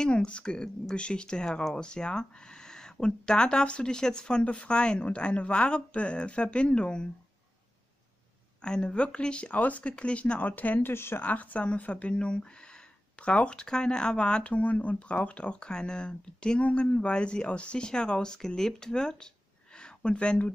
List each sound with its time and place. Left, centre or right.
0.0 s speech: centre
8.6 s speech: centre
10.4 s speech: left
10.9 s speech: left
11.2 s speech: left
19.8 s a sound: centre